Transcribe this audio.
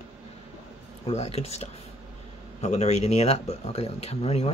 All of that good stuff. Not going to read any of that, but I'll get it on camera anyway.